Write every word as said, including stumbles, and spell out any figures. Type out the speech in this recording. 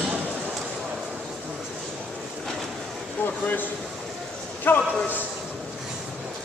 Come on, Chris. Come on, Chris.